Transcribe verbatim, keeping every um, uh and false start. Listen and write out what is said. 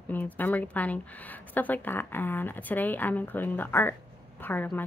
Means memory planning, stuff like that. And today I'm including the art part of my